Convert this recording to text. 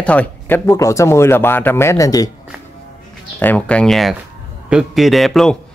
Thôi, cách quốc lộ 60 là 300 m nha anh chị. Đây một căn nhà cực kỳ đẹp luôn.